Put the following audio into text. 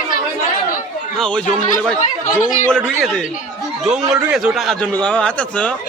না, ওই জঙ্গলে ভাই, জঙ্গলে ঢুকে গেছে, জঙ্গলে ঢুকে গেছে ও টাকার জন্য। বাবা আচ্ছা।